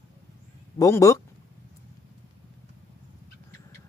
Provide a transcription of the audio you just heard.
4 bước.